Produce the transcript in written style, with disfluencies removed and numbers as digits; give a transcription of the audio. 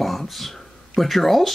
But you're also